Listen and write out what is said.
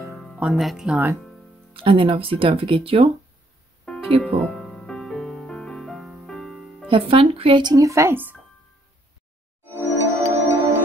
on that line. And then obviously don't forget your pupil. Have fun creating your face.